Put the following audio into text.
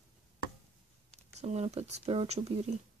So I'm going to put Spiritual Beauty.